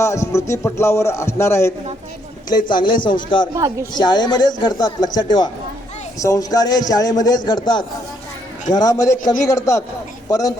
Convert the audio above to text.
स्मृतीपटलावर असणार आहेत. इथले चांगले संस्कार शाळेमध्येच घडतात, लक्षात ठेवा. संस्कार हे शाळेमध्येच घडतात, घरामध्ये कमी घडतात, परंतु.